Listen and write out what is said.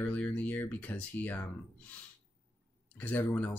Earlier in the year because everyone else.